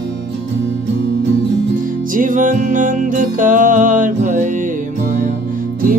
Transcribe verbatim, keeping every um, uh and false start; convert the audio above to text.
जीवन अन्धकार भए माया।